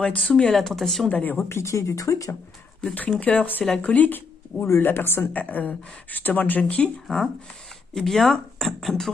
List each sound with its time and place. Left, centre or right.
0.0 s speech: centre
0.4 s speech: centre
1.0 s speech: left
1.5 s speech: left
3.2 s speech: centre
4.6 s speech: left
7.9 s speech: centre